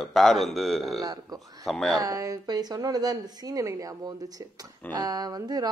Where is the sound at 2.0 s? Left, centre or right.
Right.